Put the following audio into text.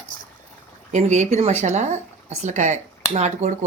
నేను వేపిన మసాలా అసలు నాటుకోడి.